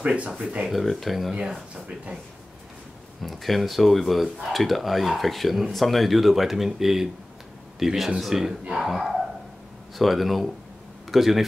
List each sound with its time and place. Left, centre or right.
0.0 s speech: right
0.7 s speech: centre
3.2 s a man's voice: centre